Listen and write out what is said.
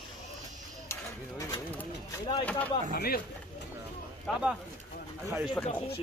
אליי, קאבה. אמיר. קאבה. יש לכם חופשי.